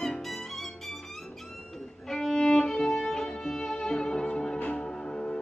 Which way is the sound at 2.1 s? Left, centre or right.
Centre.